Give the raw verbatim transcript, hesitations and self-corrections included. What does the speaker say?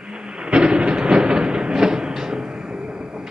(no speech)